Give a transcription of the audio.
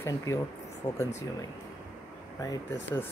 And pure for consuming, right? This is